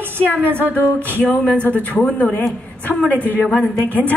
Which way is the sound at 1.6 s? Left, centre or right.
Left.